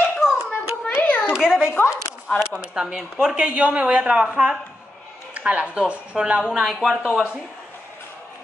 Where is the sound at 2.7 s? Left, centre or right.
Centre.